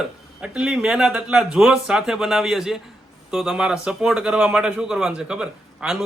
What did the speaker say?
આટલી મહેનત, આટલા જોશ સાથે બનાવીએ છીએ, તો તમારા સપોર્ટ કરવા માટે શું કરવાનું છે ખબર? આનું.